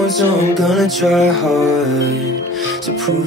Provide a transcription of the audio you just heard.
So I'm gonna try hard to prove.